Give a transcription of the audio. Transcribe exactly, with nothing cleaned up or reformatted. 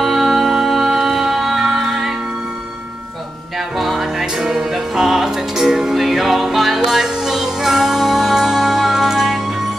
From now on, I know that positively all my life will rhyme.